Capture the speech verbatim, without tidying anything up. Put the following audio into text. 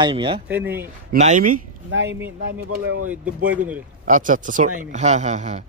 নাইমি, হ্যাঁ ফেনী। নাইমি, নাইমি, নাইমি বলে ওই দুব্বই গুনুরে। আচ্ছা আচ্ছা, হ্যাঁ হ্যাঁ হ্যাঁ।